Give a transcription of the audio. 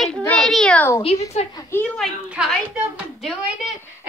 Video. He was like, he like kind of was doing it.